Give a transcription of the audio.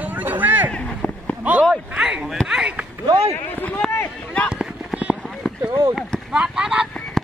Rồi. Rồi. Trời ơi.